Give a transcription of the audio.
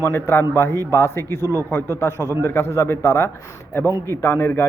মানে ত্রাণবাহী বাসে কিছু লোক হয়তো তার স্বজনদের কাছে যাবে তারা, এবং কি ত্রাণের গাড়ি।